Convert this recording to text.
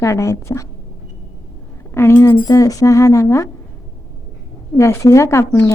काढायचा आणि नंतर असा हा धागा जास्तीचा कापून घ्यायचा.